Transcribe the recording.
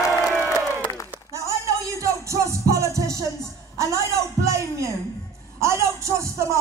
Now, I know you don't trust politicians, and I don't blame you. I don't trust them.